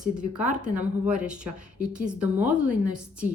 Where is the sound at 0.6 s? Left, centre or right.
Centre.